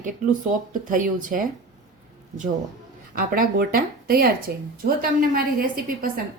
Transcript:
કેટલું સોફ્ટ થયું છે. જુઓ, આપણા ગોટા તૈયાર છે. જો તમને મારી રેસીપી પસંદ